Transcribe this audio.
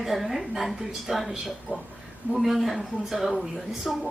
단을 만들지도 않으셨고 무명의 한 공사가 우연히.